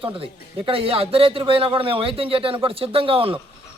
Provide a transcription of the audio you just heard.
ఉంటుంది. ఇక్కడ ఏ అర్ధరాత్రి పోయినా కూడా మేము వైద్యం చేయడానికి కూడా సిద్ధంగా ఉన్నాం.